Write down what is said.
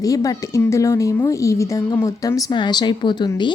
But ఇందులోనేమో ఈ విధంగా మొత్తం స్మాష్ అయిపోతుంది.